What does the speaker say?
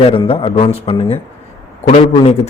இருந்தால் அட்வான்ஸ் பண்ணுங்கள். குடல் புழு நீக்க.